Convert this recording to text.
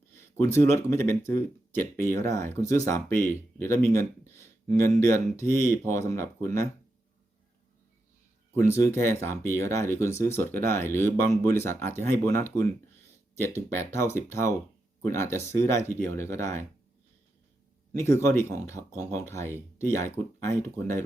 คุณซื้อรถคุณไม่จำเป็นซื้อ 7 ปีก็ได้ คุณซื้อ 3 ปี หรือถ้ามีเงินเดือนที่พอสำหรับคุณนะ คุณซื้อแค่ 3 ปีก็ได้ หรือคุณซื้อสดก็ได้ หรือบางบริษัทอาจจะให้โบนัสคุณ 7-8 เท่า 10 เท่า คุณอาจจะซื้อได้ทีเดียวเลยก็ได้ นี่คือข้อดีของไทยที่อยากให้ทุกคนได้